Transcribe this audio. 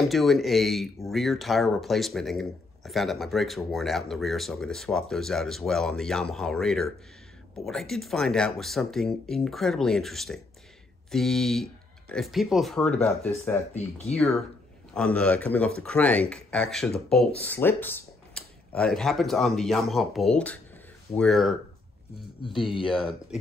I'm doing a rear tire replacement, and I found out my brakes were worn out in the rear, so I'm going to swap those out as well on the Yamaha Raider. But what I did find out was something incredibly interesting. If people have heard about this, that the gear on the coming off the crank, actually the bolt slips. It happens on the Yamaha Bolt where the